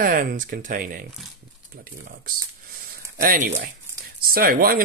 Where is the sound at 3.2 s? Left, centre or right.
Right.